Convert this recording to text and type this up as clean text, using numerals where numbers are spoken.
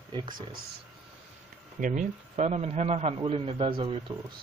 XS. جميل. فأنا من هنا هنقول ان ده زاويته.